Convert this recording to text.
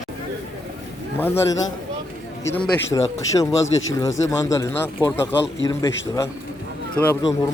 Mandalina 25 lira. Kışın vazgeçilmezi mandalina, portakal 25 lira. Trabzon hurma.